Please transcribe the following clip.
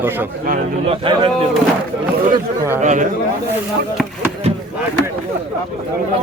দর্শক।